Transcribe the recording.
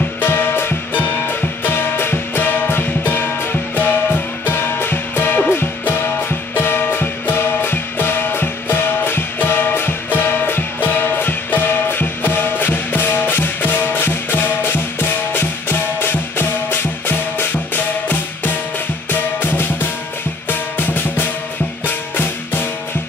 (no speech)